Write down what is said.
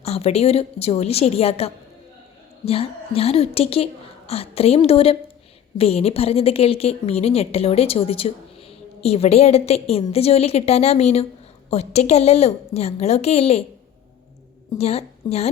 അവിടെയൊരു ജോലി ശരിയാക്കാം. ഞാൻ ഒറ്റയ്ക്ക് അത്രയും ദൂരം? വേണി പറഞ്ഞത് കേൾക്കെ മീനു ഞെട്ടലോടെ ചോദിച്ചു. ഇവിടെ അടുത്ത് എന്ത് ജോലി കിട്ടാനാ മീനു? ഒറ്റയ്ക്കല്ലല്ലോ, ഞങ്ങളൊക്കെ ഇല്ലേ? ഞാൻ.